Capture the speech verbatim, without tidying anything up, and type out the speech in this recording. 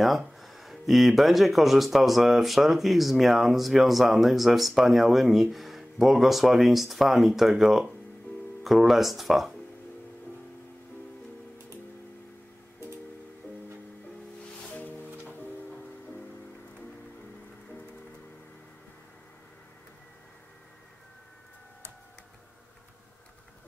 I będzie korzystał ze wszelkich zmian związanych ze wspaniałymi błogosławieństwami tego Królestwa.